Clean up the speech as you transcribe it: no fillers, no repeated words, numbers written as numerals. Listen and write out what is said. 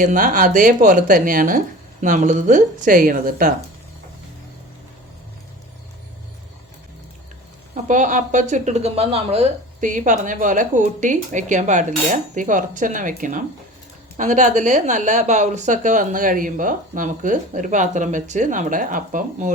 ചെയ്യുന്ന അതേപോലെ തന്നെയാണ് നമ്മളിത് ചെയ്യണത് കേട്ടോ. അപ്പോൾ അപ്പം ചുട്ടെടുക്കുമ്പോൾ നമ്മൾ തീ പറഞ്ഞ പോലെ കൂട്ടി വെക്കാൻ പാടില്ല, തീ കുറച്ച് തന്നെ വെക്കണം. എന്നിട്ട് അതിൽ നല്ല ബൗൾസൊക്കെ വന്ന് കഴിയുമ്പോൾ നമുക്ക് ഒരു പാത്രം വെച്ച് നമ്മുടെ അപ്പം.